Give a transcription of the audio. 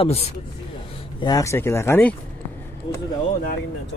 Yaxshi akalar, qani? O'zida o narigindan.